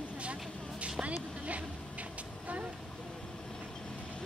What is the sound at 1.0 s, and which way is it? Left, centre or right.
Vehicle, right.